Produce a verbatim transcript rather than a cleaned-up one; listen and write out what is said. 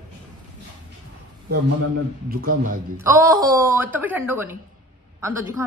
तो मन ने जुकाम लाग गई। ओहो, तो भी ठंडो को नहीं, हम तो जुकाम।